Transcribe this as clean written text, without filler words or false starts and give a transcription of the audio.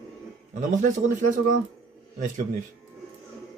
Und nochmal vielleicht eine Runde vielleicht sogar? Ne, ich glaube nicht.